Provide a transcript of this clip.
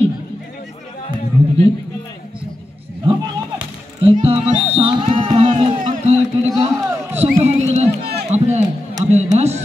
මොහොතකින් ඉතාමත් සාර්ථක ප්‍රහාරයක් අංක 6 ක්‍රීඩකයා සුපැහැදිලිව අපිට අපේ දැස්.